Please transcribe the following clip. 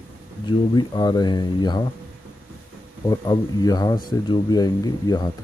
जो भी आ रहे हैं यहाँ, और अब यहाँ से जो भी आएंगे यहाँ तक।